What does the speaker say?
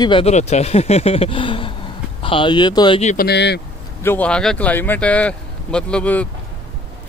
Weather अच्छा है। हाँ ये तो है कि अपने जो वहाँ का क्लाइमेट है, मतलब।